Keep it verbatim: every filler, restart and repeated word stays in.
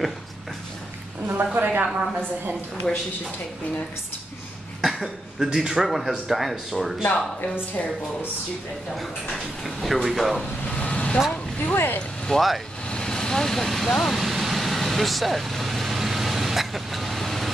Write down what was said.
And then look what I got Mom as a hint of where she should take me next. The Detroit one has dinosaurs. No, it was terrible. It was stupid. Don't go there. Here we go. Don't do it. Why? Because that's dumb. Who said?